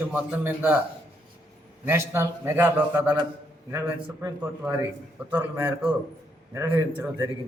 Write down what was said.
మొత్తం మీద national mega Lok Adalat supreme court వారి ఉత్తర్వుల మేరకు నిర్వహించడం జరిగింది.